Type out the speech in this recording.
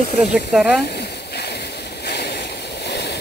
Прожектора.